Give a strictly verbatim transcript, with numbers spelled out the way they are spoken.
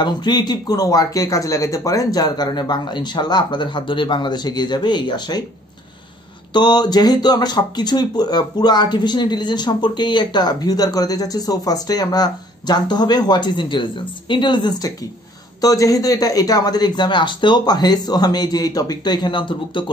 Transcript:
এবং ক্রিয়েটিভ কোনো ওয়ার্কে কাজে লাগাইতে পারেন, যার কারণে বাংলা ইনশাল্লাহ আপনাদের হাত ধরে বাংলাদেশ এগিয়ে যাবে এই আশায়। তো যেহেতু আমরা সবকিছুই পুরো আর্টিফিশিয়াল ইন্টেলিজেন্স সম্পর্কেই একটা ভিউ দাঁড় করাতে চাচ্ছি, সো ফার্স্টেই আমরা জানতে হবে what is intelligence, ইন্টেলিজেন্সটা কি। তো যেহেতু এটা এটা আমাদের এক্সামে আসতেও পারে, সো আমি এই যে এই টপিকটা এখানে অন্তর্ভুক্ত।